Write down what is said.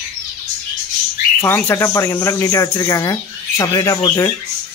Form setup பாருங்கள், எந்த அளவுக்கு நீட்டாக வச்சுருக்காங்க, செப்பரேட்டாக போட்டு.